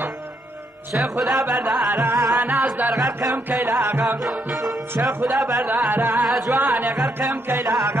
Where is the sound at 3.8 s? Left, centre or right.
Right.